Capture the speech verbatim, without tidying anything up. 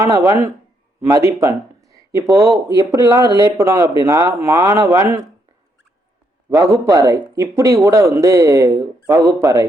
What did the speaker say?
மாணவன் மதிப்பெண். இப்போது எப்படிலாம் ரிலேட் பண்ணுவாங்க அப்படின்னா, மாணவன் வகுப்பறை, இப்படி கூட வந்து வகுப்பறை.